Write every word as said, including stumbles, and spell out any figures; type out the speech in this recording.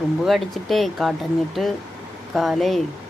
ഉറുമ്പ് കടിച്ചിട്ടേ കടഞ്ഞിട്ട് കാലേ.